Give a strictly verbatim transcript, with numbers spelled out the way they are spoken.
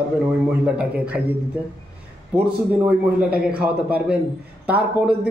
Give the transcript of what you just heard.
পারবেন ওই মহিলাটাকে খাইয়ে দিতে? পরশু দিন ওই মহিলাটাকে খাওয়াতে পারবেন? তারপরের দিন।